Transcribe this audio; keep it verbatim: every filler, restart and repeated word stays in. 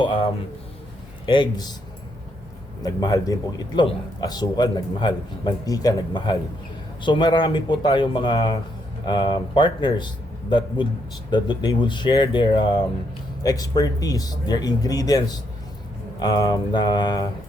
Um, eggs, nagmahal din po ang itlog. Asukal, nagmahal. Mantika, nagmahal. So marami po tayong mga um, partners that would that they will share their um, expertise, their ingredients um, na.